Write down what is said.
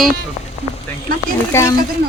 Welcome.